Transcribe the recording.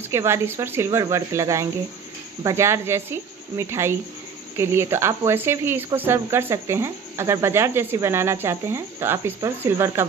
उसके बाद इस पर सिल्वर वर्क लगाएंगे बाज़ार जैसी मिठाई के लिए। तो आप वैसे भी इसको सर्व कर सकते हैं, अगर बाज़ार जैसी बनाना चाहते हैं तो आप इस पर सिल्वर का।